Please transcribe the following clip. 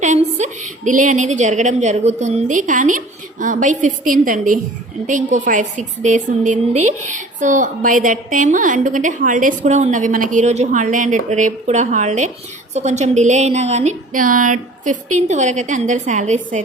Times delay అనేది జరగడం జరుగుతుంది. కానీ బై 15th అండి, అంటే ఇంకో 5-6 డేస్ ఉండింది. So by that time, ఎందుకంటే హాలిడేస్ కూడా ఉన్నవి మనకి, ఈరోజు హాలిడే అండ్ రేపు కూడా హాలిడే. సో కొంచెం డిలే అయినా కానీ 15th వరకు అయితే అందరి శాలరీస్.